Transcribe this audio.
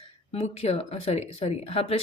मुख्य, sorry, sorry, हा प्रश्न.